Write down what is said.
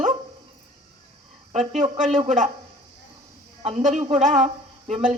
ప్రతి ఒక్కళ్ళు కూడా, అందరూ కూడా మిమ్మల్ని.